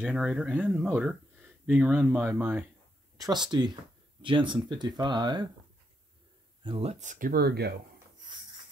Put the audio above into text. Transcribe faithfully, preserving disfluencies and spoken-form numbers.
Generator and motor being run by my trusty Jensen fifty-five. And let's give her a go.